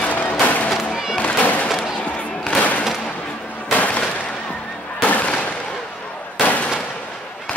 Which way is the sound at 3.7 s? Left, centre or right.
Left.